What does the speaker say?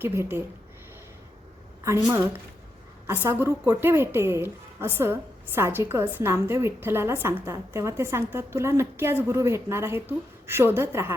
भेटेल. आणि मग असा गुरु कोठे भेटेल असं साहजिकच नामदेव विठ्ठलाला सांगतात. तेव्हा ते सांगतात, तुला नक्की आज गुरु भेटणार आहे, तू शोधत राहा.